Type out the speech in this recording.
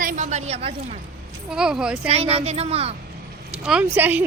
સાંઈ બાબા રહ્યા બાજુમાં. ઓહો, સાંઈ બાબા. સાઈનાથે નમઃ. ઓમ સાઈ.